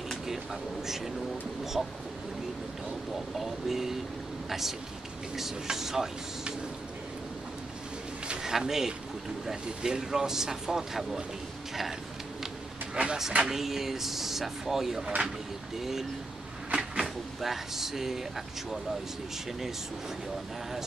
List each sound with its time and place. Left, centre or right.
0.3 s speech: centre
3.3 s speech: centre
8.4 s speech: centre
12.9 s a sound: right
13.4 s speech: centre
16.7 s cupboard open or close: centre
17.4 s speech: centre